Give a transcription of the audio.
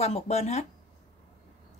Qua một bên hết.